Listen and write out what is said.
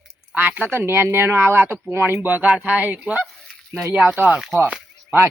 આટલા તો નેન નેનો આવે, આ તો પોણી બગાડ થાય એકલો નહીં આવતો હરખો. હા.